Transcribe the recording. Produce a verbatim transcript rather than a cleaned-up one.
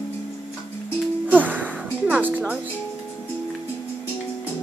That's close.